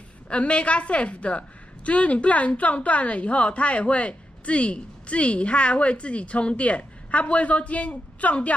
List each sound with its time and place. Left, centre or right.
0.3 s a woman's voice: left